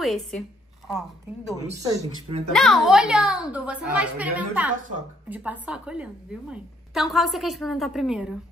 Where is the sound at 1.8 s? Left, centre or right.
Centre.